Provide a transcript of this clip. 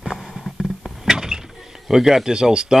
We got this old stump.